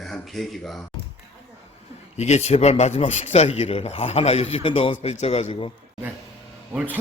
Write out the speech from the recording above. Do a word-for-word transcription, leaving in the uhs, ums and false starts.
한 계기가 이게 제발 마지막 식사이기를. 아, 나 요즘에 너무 살이 쪄가지고. 네. 오늘 첫.